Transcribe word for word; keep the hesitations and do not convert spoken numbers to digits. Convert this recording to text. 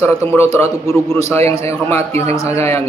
Atau moderator atau guru-guru saya yang saya hormati, yang saya sayangi.